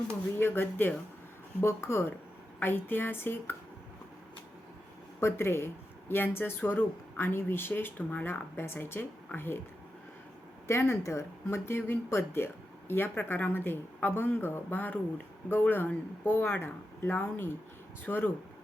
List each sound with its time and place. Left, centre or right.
0.3 s speech: left
5.2 s speech: left
10.7 s speech: left